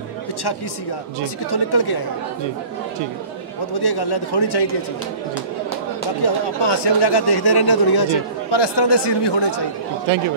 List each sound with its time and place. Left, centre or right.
1.2 s speech: left
3.8 s speech: left
6.2 s speech: left